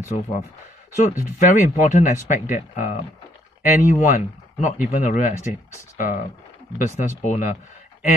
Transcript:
So forth. So it's very important aspect that anyone, not even a real estate business owner,